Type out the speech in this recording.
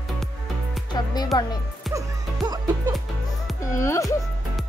Chubby bunny.